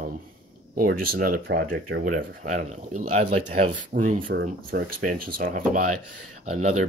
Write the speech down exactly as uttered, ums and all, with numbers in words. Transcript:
Or just another project or whatever. I don't know. I'd like to have room for, for expansion so I don't have to buy another.